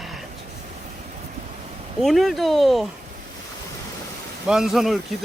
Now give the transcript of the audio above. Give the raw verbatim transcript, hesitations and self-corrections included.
오늘도 만선을 기대.